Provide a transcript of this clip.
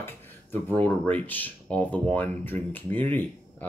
The broader reach of the wine drinking community.